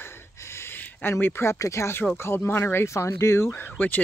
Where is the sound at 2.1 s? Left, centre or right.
Left.